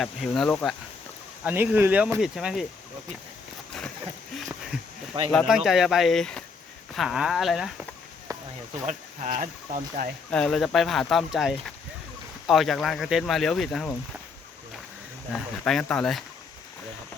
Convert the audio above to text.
แบบเหวนรกอะอันนี้คือเลี้ยวมาผิดใช่ไหมพี่ เดี๋ยวผิดจะไป เราตั้งใจจะไปผาอะไรนะ เหวสุวัสดิ์ผาตอมใจ เออเราจะไปผาต้อมใจ ออกจากลานกระเต็นท์มาเลี้ยวผิดนะครับผมไปกันต่อเลย เลยครับ